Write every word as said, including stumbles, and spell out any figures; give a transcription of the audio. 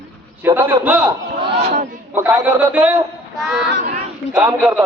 शेतात आहेत ना? मग काय करतात ते? काम करतात.